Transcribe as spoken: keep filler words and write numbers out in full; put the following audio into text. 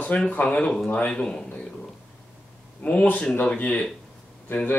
そういうの考えたことないと思うんだけど、もも死んだ時全然。